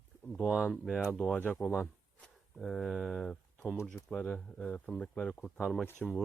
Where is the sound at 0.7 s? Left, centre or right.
Centre.